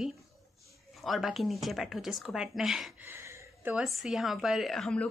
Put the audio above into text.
और बाकी नीचे बैठो जिसको बैठना है। तो बस यहाँ पर हम लोग।